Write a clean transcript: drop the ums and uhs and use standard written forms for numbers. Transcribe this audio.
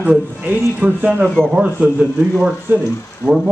80% of the horses in New York City were